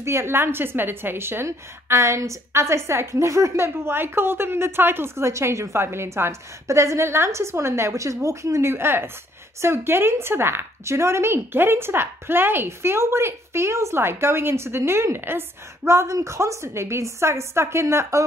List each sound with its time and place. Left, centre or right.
0.0 s a woman's voice: right